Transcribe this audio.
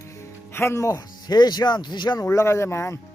한 뭐 3시간, 2시간 올라가야만.